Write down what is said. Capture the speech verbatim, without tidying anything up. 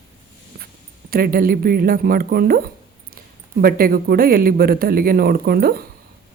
ಥ್ರೆಡ್ಡಲ್ಲಿ bead lock ಮಾಡಿಕೊಂಡು ಬಟ್ಟೆಗೂ ಕೂಡ ಎಲ್ಲಿಗೆ ಬರುತ್ತೆ ಅಲ್ಲಿಗೆ ನೋಡಿಕೊಂಡು.